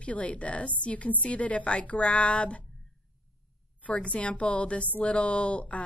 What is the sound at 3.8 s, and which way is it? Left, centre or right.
A woman's voice, left.